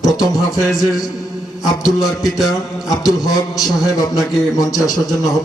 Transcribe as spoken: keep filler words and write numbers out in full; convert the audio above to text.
প্রথম হাফেজের আব্দুল্লাহর পিতা আব্দুল হক সাহেব, আপনাকে মঞ্চে আসার জন্য।